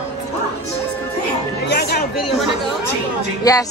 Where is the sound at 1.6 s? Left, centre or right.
Left.